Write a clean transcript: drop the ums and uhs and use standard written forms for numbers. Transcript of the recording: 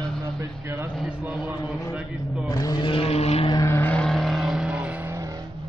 Na peťke Rastislav Lamoš, takisto ideálna.